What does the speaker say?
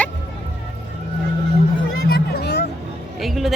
এইগুলো।